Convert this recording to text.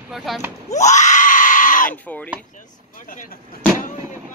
More time. 9:40.